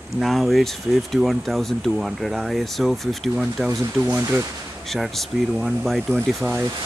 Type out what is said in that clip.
Now it's 51,200 ISO, 51,200, shutter speed 1/25.